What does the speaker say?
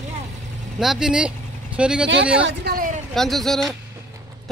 नातिनी छोरीको छोरी हो, कान्छो छोरो।